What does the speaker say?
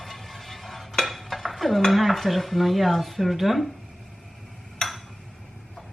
Tavamın her tarafına yağ sürdüm.